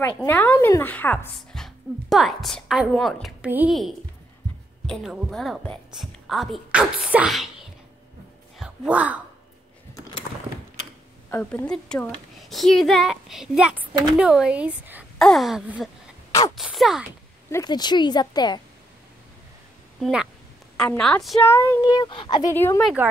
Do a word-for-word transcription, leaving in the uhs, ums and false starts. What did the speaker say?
Right now I'm in the house, but I won't be in a little bit. I'll be outside. Whoa. Open the door. Hear that? That's the noise of outside. Look at the trees up there. Now, I'm not showing you a video of my garden.